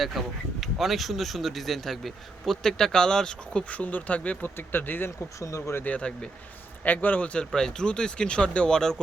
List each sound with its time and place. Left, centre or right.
0.0 s speech: centre
3.7 s speech: left
4.5 s speech: left
5.4 s speech: left
5.8 s a man's voice: left
7.3 s speech: centre